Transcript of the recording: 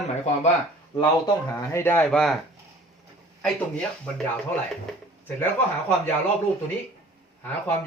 หมายความว่าเราต้องหาให้ได้ว่า ไอ้ตรงเนี้ยมันยาวเท่าไหร่ เสร็จแล้วก็หาความยาวรอบรูปตัวนี้ หาความ